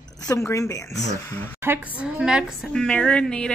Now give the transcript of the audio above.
Some green beans. Tex-Mex marinated.